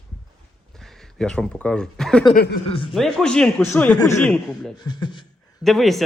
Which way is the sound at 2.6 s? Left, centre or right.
Left.